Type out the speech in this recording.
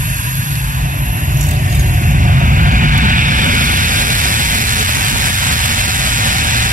(no speech)